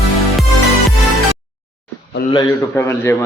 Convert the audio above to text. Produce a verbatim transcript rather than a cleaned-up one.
Hello YouTube family, Jay.